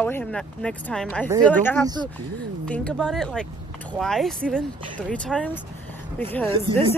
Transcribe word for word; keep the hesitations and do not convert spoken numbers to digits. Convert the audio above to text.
With him next time. I feel like I have to think about it like twice, even three times, because this.